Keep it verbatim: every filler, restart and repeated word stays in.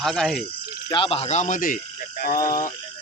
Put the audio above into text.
भाग आहे त्या भागामध्ये अ,